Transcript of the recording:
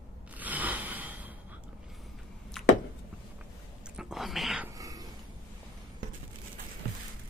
うめえ。